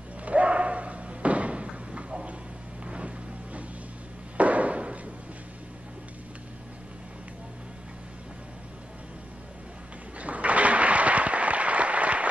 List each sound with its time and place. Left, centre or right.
0.2 s slam: right
2.8 s music: right
4.4 s a sound: right
10.1 s applause: right